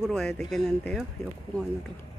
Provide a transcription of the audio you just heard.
와야 되겠는데요. 이 공원으로.